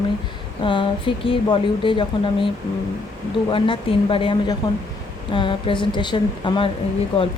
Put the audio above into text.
আমি ফিকির বলিউডে যখন আমি দুবার না তিনবারে আমি যখন প্রেজেন্টেশন আমার ইয়ে গল্প।